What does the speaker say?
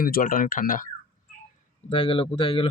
কিন্তু জলটা অনেক ঠান্ডা। কোথায় গেল, কোথায় গেল?